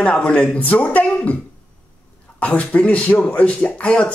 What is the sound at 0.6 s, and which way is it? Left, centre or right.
Speech, left.